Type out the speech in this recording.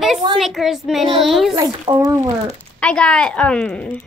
Snickers minis. Like armor. I got.